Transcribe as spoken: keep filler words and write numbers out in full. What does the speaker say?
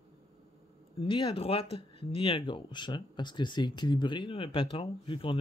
Ni à droite, ni à gauche, hein, parce que c'est équilibré, là, un patron, vu qu'on